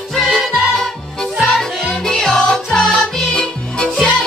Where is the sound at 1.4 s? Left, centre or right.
Centre.